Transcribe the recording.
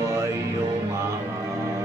Jumala.